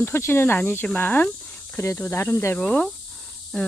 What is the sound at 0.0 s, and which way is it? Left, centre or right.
Speech, left.